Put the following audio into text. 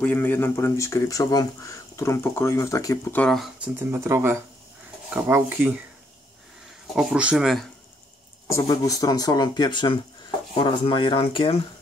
Potrzebujemy jedną polędwiczkę wieprzową, którą pokroimy w takie 1,5 cm kawałki. Opruszymy z obydwu stron solą, pieprzem oraz majerankiem.